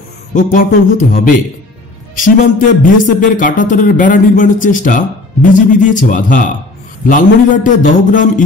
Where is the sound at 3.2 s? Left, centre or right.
Left.